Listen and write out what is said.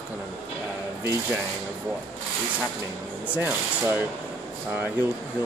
Kind of VJing of what is happening in the sound. So he'll